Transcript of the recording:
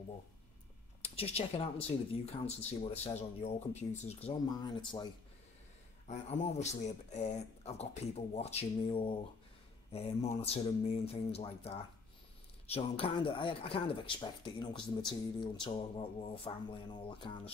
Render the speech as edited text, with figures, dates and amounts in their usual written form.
But just check it out and see the view counts and see what it says on your computers, because on mine it's like, I'm obviously, I've got people watching me or monitoring me and things like that. So I kind of expect it, you know, because the material I'm talking about, royal family and all that kind of